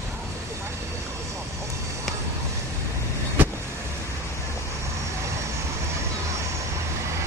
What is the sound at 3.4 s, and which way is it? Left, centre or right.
Vehicle, right.